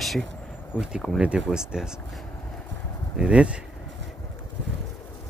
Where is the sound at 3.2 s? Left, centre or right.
Centre.